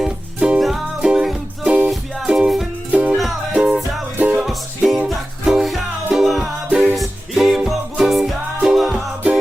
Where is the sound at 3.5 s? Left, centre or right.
Centre.